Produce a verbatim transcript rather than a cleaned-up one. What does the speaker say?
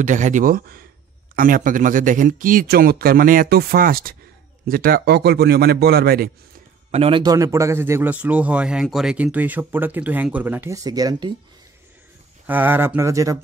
দেখাই দিব আমি আপনাদের মাঝে। দেখেন কি চমৎকার, মানে এত ফাস্ট যেটা অকল্পনীয়, মানে বলার বাইরে। মানে অনেক ধরনের প্রোডাক্ট আছে যেগুলো স্লো হয়, হ্যাং করে, কিন্তু এইসব প্রোডাক্ট কিন্তু হ্যাং করবে না, ঠিক আছে, গ্যারান্টি। আর আপনারা যেটা